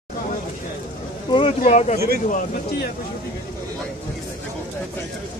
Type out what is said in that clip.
اوہدے جواک آ ویرے، جواک۔ بچی ہے کوئی چھوٹی۔